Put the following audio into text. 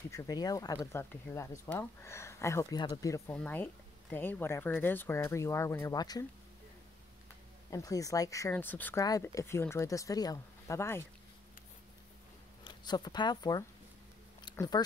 Future video, I would love to hear that as well. I hope you have a beautiful night, day, whatever it is, wherever you are when you're watching. And please like, share, and subscribe if you enjoyed this video. Bye-bye. So for pile 4, the first